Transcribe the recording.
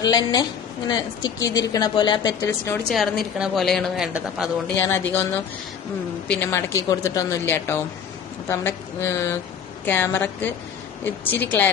തന്നെ ഇങ്ങനെ സ്റ്റിക്ക് ചെയ്തിരിക്കണ പോലെ, ആ പെറ്റൽസിനോട് ചേർന്നിരിക്കണ പോലെയാണ് വേണ്ടത്. അപ്പം അതുകൊണ്ട് ഞാൻ അധികം ഒന്നും പിന്നെ മടക്കി കൊടുത്തിട്ടൊന്നുമില്ല കേട്ടോ. അപ്പം നമ്മുടെ ക്യാമറക്ക് ഇച്ചിരി ക്ലാരിറ്റി.